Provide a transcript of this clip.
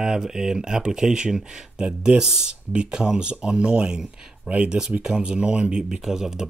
Have an application that this becomes annoying, right? This becomes annoying because of the